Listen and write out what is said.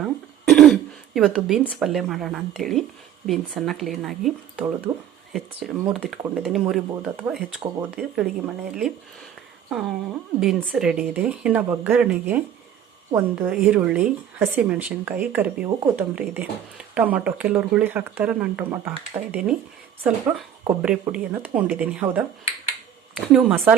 ಇವತ್ತು ಬೀನ್ಸ್ ಪಲ್ಯ ಮಾಡೋಣ ಅಂಥೇಳಿ ಬೀನ್ಸನ್ನು ಕ್ಲೀನಾಗಿ ತೊಳೆದು ಹೆಚ್ಚಿ ಮುರಿದಿಟ್ಕೊಂಡಿದ್ದೀನಿ. ಮುರಿಬೋದು ಅಥವಾ ಹೆಚ್ಕೋಬೋದು ಅಡುಗೆ ಮನೆಯಲ್ಲಿ. ಬೀನ್ಸ್ ರೆಡಿ ಇದೆ. ಇನ್ನು ಒಗ್ಗರಣೆಗೆ ಒಂದು ಈರುಳ್ಳಿ, ಹಸಿಮೆಣಸಿನ್ಕಾಯಿ, ಕರಿಬೇವು, ಕೊತ್ತಂಬರಿ ಇದೆ. ಟೊಮಾಟೊ, ಕೆಲವರು ಹುಳಿ ಹಾಕ್ತಾರೆ, ನಾನು ಟೊಮಾಟೊ ಹಾಕ್ತಾಯಿದ್ದೀನಿ. ಸ್ವಲ್ಪ ಕೊಬ್ಬರಿ ಪುಡಿಯನ್ನು ತೊಗೊಂಡಿದ್ದೀನಿ. ಹೌದಾ? ನೀವು ಮಸಾಲೆ.